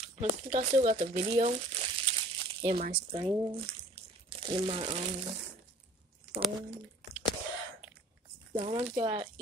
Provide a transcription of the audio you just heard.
I think I still got the video in my screen, in my phone. I don't feel like.